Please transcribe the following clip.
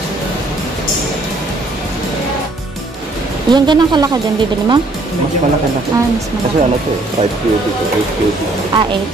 Yung ganang kalaki din bibili mo? Mas malaki na. Ah, mas malaki. Kasi ano to, 5 cubic o 8 cubic. Ah, 8.